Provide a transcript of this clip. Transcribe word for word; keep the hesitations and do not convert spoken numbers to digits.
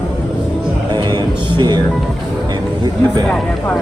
And share and hit the bell.